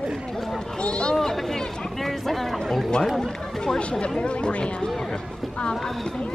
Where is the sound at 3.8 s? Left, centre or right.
Left.